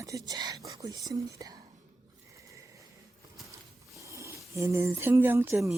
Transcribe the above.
아주 잘 크고 있습니다. 얘는 생장점이.